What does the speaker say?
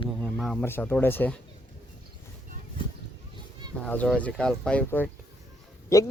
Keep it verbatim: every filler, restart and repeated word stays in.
માં મરસા તોડે છે. આ જો હજી કાલ પાયું તો એક.